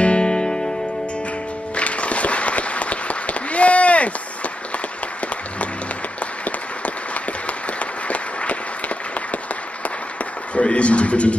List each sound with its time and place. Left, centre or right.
0.0 s music: left
1.8 s applause: left
7.8 s applause: left
10.6 s a sound: left